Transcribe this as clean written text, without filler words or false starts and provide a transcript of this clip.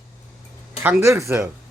한 그릇.